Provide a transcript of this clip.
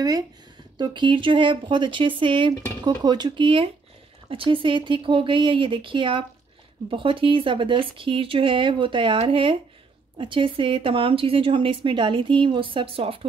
हुए। तो खीर जो है बहुत अच्छे से कुक हो चुकी है, अच्छे से थिक हो गई है। ये देखिए आप, बहुत ही ज़बरदस्त खीर जो है वो तैयार है। अच्छे से तमाम चीज़ें जो हमने इसमें डाली थी वो सब सॉफ्ट।